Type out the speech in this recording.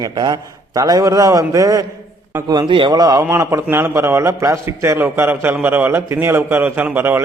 கேட்டால், தலைவர் தான் வந்து நமக்கு வந்து எவ்வளோ அவமானப்படுத்தினாலும் பரவாயில்ல, பிளாஸ்டிக் சேரில் உட்கார வச்சாலும் பரவாயில்ல, திண்ணையில் உட்கார வச்சாலும் பரவாயில்ல.